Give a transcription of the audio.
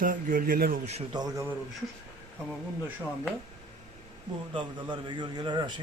Gölgeler oluşur, dalgalar oluşur. Ama bunda şu anda bu dalgalar ve gölgeler her şey.